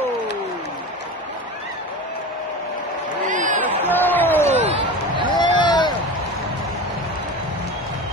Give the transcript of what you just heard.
Let's go! Yeah!